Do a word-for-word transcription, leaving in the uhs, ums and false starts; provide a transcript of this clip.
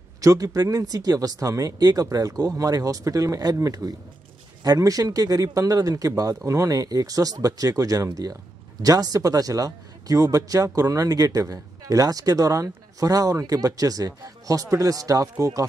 जो कि प्रेगनेंसी की अवस्था में एक अप्रैल को हमारे हॉस्पिटल में एडमिट हुई। एडमिशन के करीब पंद्रह दिन के बाद उन्होंने एक स्वस्थ बच्चे को जन्म दिया। जांच से पता चला कि वो बच्चा कोरोना निगेटिव है। इलाज के दौरान फराह और उनके बच्चे से हॉस्पिटल स्टाफ को काफी।